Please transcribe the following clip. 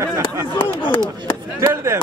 Kizungu. Tell them.